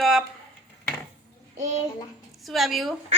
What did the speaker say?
શું આવ્યું?